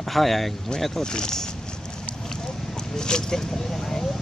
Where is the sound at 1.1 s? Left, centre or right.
Left.